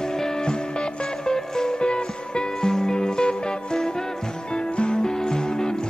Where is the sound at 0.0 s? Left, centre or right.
Centre.